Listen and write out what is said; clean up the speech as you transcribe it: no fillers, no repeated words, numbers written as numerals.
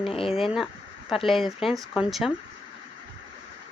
ఏదైనా పర్లేదు ఫ్రెండ్స్ కొంచెం.